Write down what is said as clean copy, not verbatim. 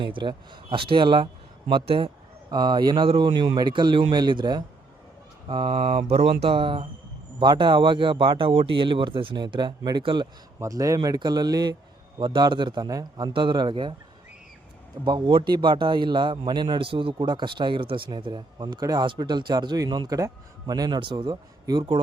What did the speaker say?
ಸ್ನೇಹಿತರೆ. ಅಷ್ಟೇ ಅಲ್ಲ, ಮತ್ತು ಏನಾದರೂ ನೀವು ಮೆಡಿಕಲ್ ಲೀವ್ ಮೇಲಿದ್ದರೆ ಬರುವಂಥ ಬಾಟ, ಆವಾಗ ಬಾಟ OT ಎಲ್ಲಿ ಬರ್ತದೆ ಸ್ನೇಹಿತರೆ? ಮೆಡಿಕಲ್ ಮೊದಲೇ ಮೆಡಿಕಲಲ್ಲಿ ಒದ್ದಾಡ್ತಿರ್ತಾನೆ, ಅಂಥದ್ರೊಳಗೆ OT ಬಾಟ ಇಲ್ಲ, ಮನೆ ನಡೆಸುವುದು ಕೂಡ ಕಷ್ಟ ಆಗಿರುತ್ತೆ ಸ್ನೇಹಿತರೆ. ಒಂದು ಕಡೆ ಹಾಸ್ಪಿಟಲ್ ಚಾರ್ಜು, ಇನ್ನೊಂದು ಕಡೆ ಮನೆ ನಡೆಸೋದು, ಇವ್ರು ಕೊಡೋ.